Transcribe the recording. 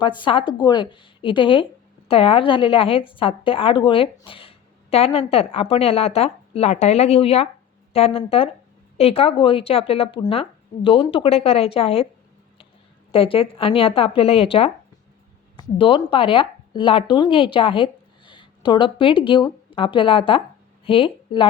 5-7 गोळे इथे हे तयार झालेले आहेत, 7 ते 8 गोळे. त्यानंतर आपण याला आता लाटायला घेऊया. त्यानंतर एका गोळीचे आपल्याला पुन्हा 2 तुकडे करायचे आहेत त्याचे आणि आता आपल्याला याच्या 2 पाऱ्या लाटून घ्यायच्या आहेत. थोडं पीठ घेऊन आपल्याला आता हे.